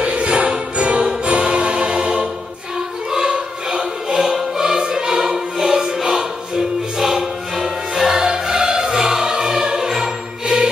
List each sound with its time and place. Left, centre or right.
0.0 s music: right
3.1 s music: centre